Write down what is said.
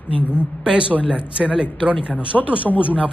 Ningún peso en la escena electrónica. Nosotros somos una